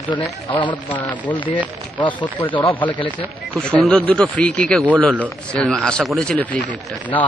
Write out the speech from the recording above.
জন্য আবার আমরা গোল দিয়ে ওরা শোধ করেছে, ওরাও ভালো খেলেছে। খুব সুন্দর দুটো ফ্রি কিকে গোল হলো, সে আশা করেছিলে ফ্রি কিকটা? না।